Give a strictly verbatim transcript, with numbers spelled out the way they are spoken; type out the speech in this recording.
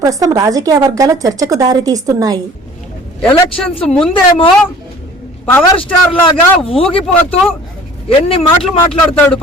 ప్రస్తుతం రాజకీయ వర్గాల చర్చకు దారితీస్తున్నాయి. ఎలక్షన్స్ ముందేమో పవర్ స్టార్ లాగా ఊగిపోతూ ఎన్ని మాటలు మాట్లాడతాడు.